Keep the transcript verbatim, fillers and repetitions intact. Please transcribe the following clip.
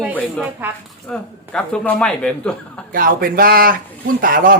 ไปตัว ใช่ครับ เออกลับซุปหน่อไม้เป็นตัว กล่าวเป็นว่าคุณตาล้อม